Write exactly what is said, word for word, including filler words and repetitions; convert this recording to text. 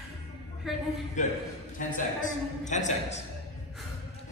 Hurting. Good. ten seconds. ten seconds.